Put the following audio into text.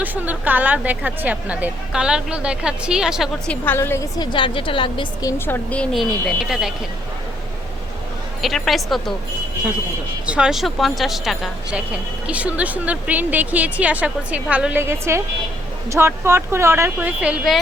সুন্দর কালার দেখাচ্ছি আপনাদের, কালারগুলো দেখাচ্ছি, আশা করছি ভালো লেগেছে। যার যেটা লাগবে স্ক্রিনশট দিয়ে নিয়ে নেবেন। এটা দেখেন, এটার প্রাইস কত? 650। 650 টাকা। দেখেন কি সুন্দর সুন্দর প্রিন্ট দেখিয়েছি, আশা করছি ভালো লেগেছে। ঝটপট করে অর্ডার করে ফেলবেন।